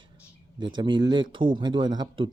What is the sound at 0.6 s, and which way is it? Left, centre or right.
A man's voice, centre.